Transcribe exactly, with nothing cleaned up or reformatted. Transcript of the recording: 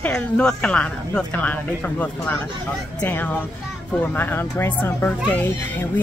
North Carolina, North Carolina. They from North Carolina, down for my um, grandson's birthday, and we.